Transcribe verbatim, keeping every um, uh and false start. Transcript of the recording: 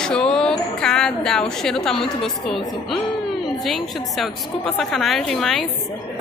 Chocada, o cheiro tá muito gostoso. Hum, gente do céu, desculpa a sacanagem, mas...